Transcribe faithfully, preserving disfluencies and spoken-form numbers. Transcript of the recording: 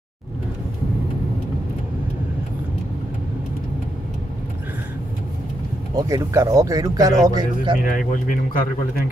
Ok, viene un carro, ok, viene un carro, ok, viene un carro. Mira, igual viene un carro, igual le tienen.